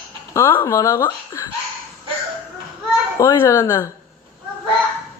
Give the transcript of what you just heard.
어? 뭐라고? 어이, 잘한다.